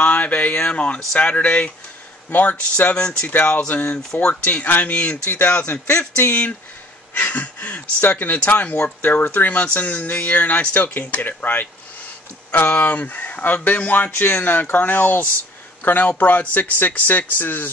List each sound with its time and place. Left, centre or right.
0.0 s a sound: left
0.7 s speech: centre
3.3 s speech: left